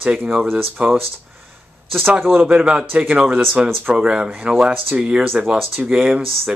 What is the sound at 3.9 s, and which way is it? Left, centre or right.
Speech, centre.